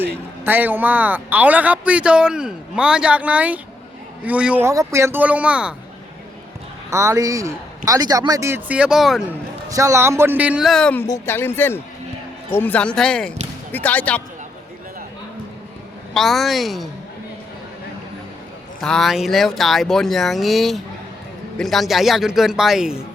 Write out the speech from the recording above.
แทงออกมา เอาแล้วครับพี่จนมาจากไหน อยู่ๆเขาก็เปลี่ยนตัวลงมา อาลีอาลีจับไม่ติดเสียบอลฉลามบนดินเริ่มบุกจากริมเส้น คมสันแทงพี่กายจับ ไป ตายแล้วจ่ายบอลอย่างนี้ เป็นการจ่ายยากจนเกินไป